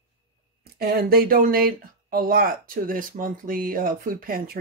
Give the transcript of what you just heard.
And they donate a lot to this monthly food pantry.